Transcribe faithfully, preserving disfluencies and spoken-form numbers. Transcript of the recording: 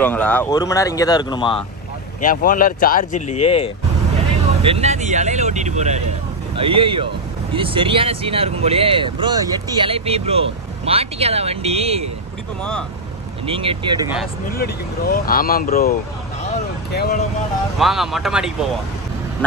ஒரு மணி நேரம் இங்கே தான் இருக்கணுமா? என் ஃபோனில் சார்ஜ் இல்லையே. என்னது இலையில ஓட்டிட்டு போறாரு? ஐயோ, இது சரியான சீனா இருக்கும் போலயே. ப்ரோ எட்டி இலை பீ ப்ரோ, மாட்டிக்காத வண்டி. பிடிப்போமா? நீங்க எட்டி எடுங்க. ஸ்மெல் அடிக்கும் ப்ரோ. ஆமாம் ப்ரோ. கேவலமா. வாங்க மொட்டை மாடிக்கு போவோம்.